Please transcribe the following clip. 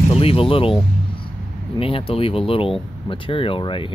To leave a little, you may have to leave a little material right here.